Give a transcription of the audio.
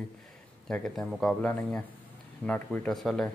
क्या कहते हैं मुकाबला नहीं है, नट कोई टसल है।